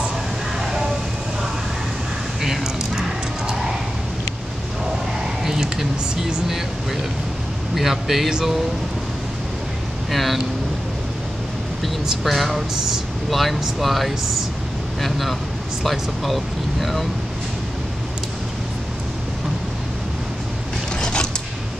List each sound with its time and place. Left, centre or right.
2.4 s a sound: centre
5.2 s a sound: centre
6.5 s speech: centre
10.1 s speech: centre
12.1 s speech: centre
21.0 s creak: centre